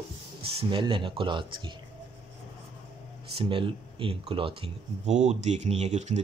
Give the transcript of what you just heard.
Smell है ना cloth की, smell in clothing, वो देखनी है कि उसके अंदर।